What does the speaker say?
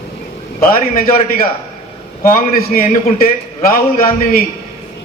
భారీ మెజారిటీగా కాంగ్రెస్ని ఎన్నుకుంటే రాహుల్ గాంధీని.